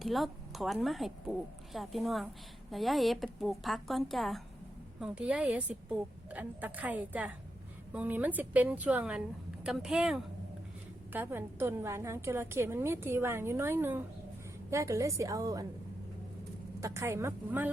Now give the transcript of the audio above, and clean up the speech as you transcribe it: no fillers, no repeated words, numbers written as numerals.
ที่เราถอนมาให้ปลูกจ้าพี่น้องแล้วยายเอไปปลูกผักก่อนจ้า หม่องที่ยายเอสิปลูกอันตะไคร้จ้า หม่องนี้มันสิเป็นช่วงอันกำแพง กับอันต้นหวานหางจระเข้มันมีที่ว่างอยู่น้อยนึง ยายก็เลยสิเอาอัน ตะไคร้มา